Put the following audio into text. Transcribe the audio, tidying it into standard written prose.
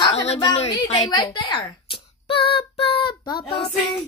A legendary About me, they right there. Ba, ba, ba, ba, ba.